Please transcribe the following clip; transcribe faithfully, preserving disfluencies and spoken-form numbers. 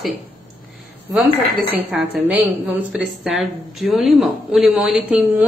Vamos acrescentar também, vamos precisar de um limão. O limão, ele tem muito